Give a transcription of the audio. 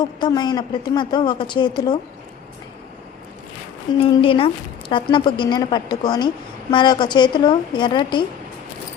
అద్భుతమైన ప్రతిమతో ఒక చేతిలో నిండిన రత్నపు గిన్నెను పట్టుకొని, మరొక చేతిలో ఎర్రటి.